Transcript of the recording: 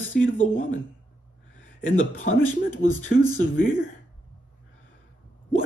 Seed of the woman, and the punishment was too severe? What